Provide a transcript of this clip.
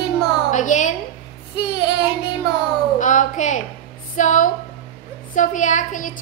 Animal. Again. See animal. Okay. So, Sophia, can you